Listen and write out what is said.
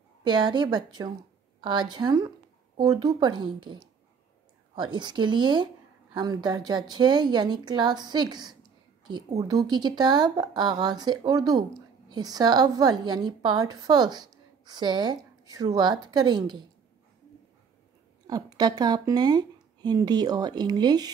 प्यारे बच्चों, आज हम उर्दू पढ़ेंगे और इसके लिए हम दर्जा 6 यानी क्लास 6 की उर्दू की किताब आगाज़ उर्दू हिस्सा अव्वल यानी पार्ट फर्स्ट से शुरुआत करेंगे। अब तक आपने हिंदी और इंग्लिश।